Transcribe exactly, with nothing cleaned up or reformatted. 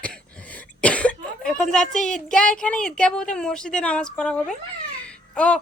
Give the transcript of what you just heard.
এখন যাচ্ছে ঈদগাহ, এখানে ঈদগাহ বলতে মসজিদে নামাজ পড়া হবে। ও।